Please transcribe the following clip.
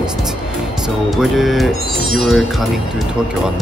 So whether you're coming to Tokyo or